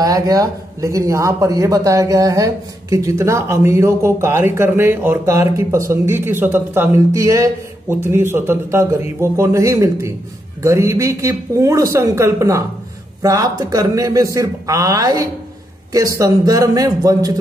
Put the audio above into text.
गया, लेकिन यहाँ पर यह बताया गया है कि जितना अमीरों को कार्य करने और कार्य की पसंदगी की स्वतंत्रता मिलती है, उतनी स्वतंत्रता गरीबों को नहीं मिलती। गरीबी की पूर्ण संकल्पना प्राप्त करने में सिर्फ आय के संदर्भ में वंचित।